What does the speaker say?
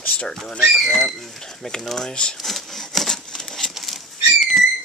Start doing their crap and making noise.